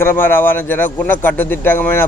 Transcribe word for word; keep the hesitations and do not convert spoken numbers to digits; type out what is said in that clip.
అక్రమ రవాణా జరగకుండా కట్టుదిట్టమైన.